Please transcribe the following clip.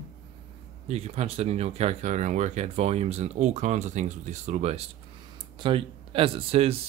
You can punch that into a calculator and work out volumes and all kinds of things with this little beast. So as it says,